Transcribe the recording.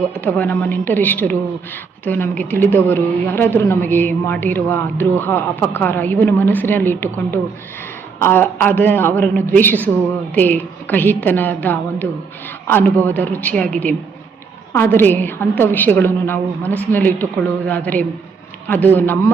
ಅಥವಾ ನಮ್ಮ ನೆಂಟರಿಷ್ಟರು ಅಥವಾ ನಮಗೆ ತಿಳಿದವರು ಯಾರಾದರೂ ನಮಗೆ ಮಾಡಿರುವ ದ್ರೋಹ, ಅಪಕಾರ ಇವನ್ನು ಮನಸ್ಸಿನಲ್ಲಿ ಇಟ್ಟುಕೊಂಡು ಅವರನ್ನು ದ್ವೇಷಿಸುವುದೇ ಕಹಿತನದ ಒಂದು ಅನುಭವದ ರುಚಿಯಾಗಿದೆ. ಆದರೆ ಅಂಥ ವಿಷಯಗಳನ್ನು ನಾವು ಮನಸ್ಸಿನಲ್ಲಿ ಇಟ್ಟುಕೊಳ್ಳುವುದಾದರೆ ಅದು ನಮ್ಮ.